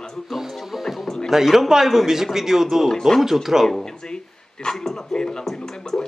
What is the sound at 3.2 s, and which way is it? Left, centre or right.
Speech, centre.